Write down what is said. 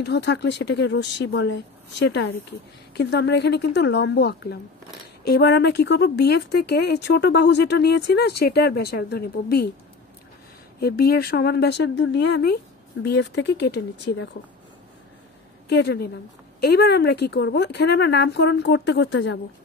থাকলে সেটাকে রশ্মি বলে, সেটা আর কি। কিন্তু আমরা এখানে কিন্তু লম্ব আঁকলাম। এবার আমরা কি করব, বিএফ থেকে এই ছোট বাহু যেটা নিয়েছি না, সেটার ব্যাসার্ধ নিব বি। এই বি এর সমান ব্যাসার্ধ নিয়ে আমি বিএফ থেকে কেটে নিচ্ছি। দেখো কেটে নিলাম। এইবার আমরা কি করব, এখানে আমরা নামকরণ করতে করতে যাব।